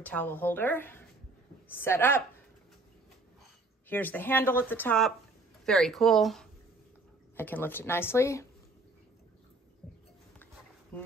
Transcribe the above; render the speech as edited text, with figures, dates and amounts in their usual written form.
Towel holder set up. Here's the handle at the top. Very cool. I can lift it nicely.